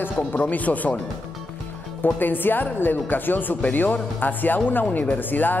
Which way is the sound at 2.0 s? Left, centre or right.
Left.